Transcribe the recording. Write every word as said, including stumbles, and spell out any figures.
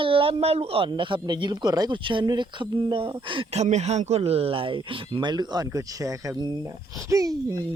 และแม่ลูกอ่อนนะครับในอย่าลืมกดไลค์กดแชร์ด้วยนะครับเนาะถ้าไม่ห้างก็ไลค์แม่ลูกอ่อนกดแชร์ครับนะนี่